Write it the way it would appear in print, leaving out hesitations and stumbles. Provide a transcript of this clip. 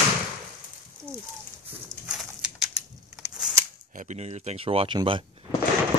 Happy New Year. Thanks for watching. Bye.